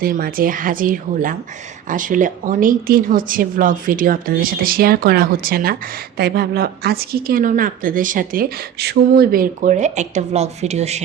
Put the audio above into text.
মাঝে হাজির হলাম। আসলে অনেক দিন হচ্ছে ভ্লগ ভিডিও আপনাদের সাথে শেয়ার করা হচ্ছে না, তাই ভাবলাম আজকে কেন না আপনাদের সাথে সময় বের করে একটা ভ্লগ ভিডিও।